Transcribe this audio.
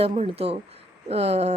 म्हणतो.